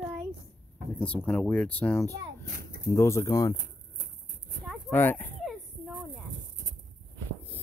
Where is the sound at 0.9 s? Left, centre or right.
Centre.